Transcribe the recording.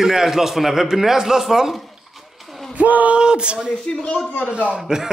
Nergens last van heb. Heb je nergens last van? Wat? Oh nee, zie me rood worden dan.